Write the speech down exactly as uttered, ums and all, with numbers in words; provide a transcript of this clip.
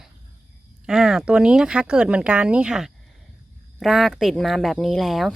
อ่า ตัวนี้นะคะเกิดเหมือนกันนี่ค่ะ รากติดมาแบบนี้แล้ว